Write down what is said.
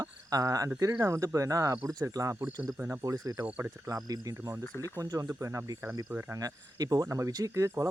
அந்த திருடனை வந்து இப்போ என்ன பிடிச்சிருக்கலாம், பிடிச்சி வந்து இப்போ என்ன போலீஸ்கிட்ட ஒப்படைச்சிருக்கலாம் அப்படி இப்படின்ற மாதிரி வந்து சொல்லி கொஞ்சம் வந்து இப்போ என்ன அப்படி கிளம்பி போயிடுறாங்க. இப்போது நம்ம விஜய்க்கு கொலை